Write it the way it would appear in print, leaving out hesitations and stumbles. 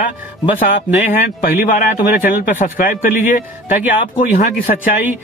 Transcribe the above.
बस आप नए हैं, पहली बार आए तो मेरे चैनल पर सब्सक्राइब कर लीजिए ताकि आपको यहाँ की सच्चाई।